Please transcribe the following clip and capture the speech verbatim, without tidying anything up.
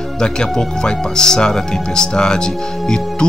Daqui a pouco vai passar a tempestade e tudo.